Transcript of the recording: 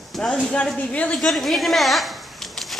Well, you got to be really good at reading a map.